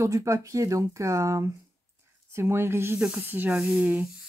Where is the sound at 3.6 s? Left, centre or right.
Centre.